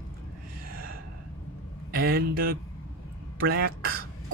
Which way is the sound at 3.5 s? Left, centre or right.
Right.